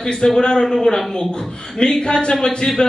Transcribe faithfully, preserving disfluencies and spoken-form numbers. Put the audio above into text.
Kwise buraro n'uburamuko mikaze motive.